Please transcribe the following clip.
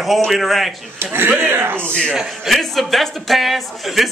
Whole interaction. But anywho here, that's the past. This.